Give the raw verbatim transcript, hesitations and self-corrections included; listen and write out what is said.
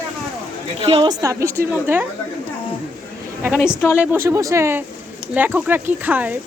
কি অবস্থা বৃষ্টির মধ্যে? এখন স্টলে বসে বসে লেখকরা কি খায়?